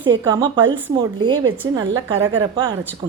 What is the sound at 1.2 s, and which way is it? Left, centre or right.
Speech, centre.